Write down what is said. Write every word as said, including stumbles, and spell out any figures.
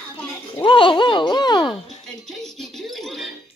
Whoa, whoa, whoa. And tasty too.